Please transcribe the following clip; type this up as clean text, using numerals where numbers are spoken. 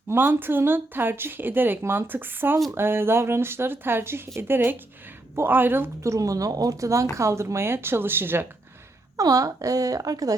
Mantığını tercih ederek, mantıksal davranışları tercih ederek bu ayrılık durumunu ortadan kaldırmaya çalışacak. Ama arkadaşlar.